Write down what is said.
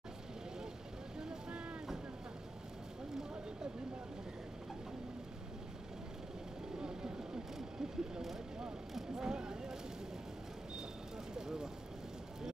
ज्वजलपा, ज्वजलपा।